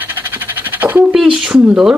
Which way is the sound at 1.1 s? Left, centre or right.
Centre.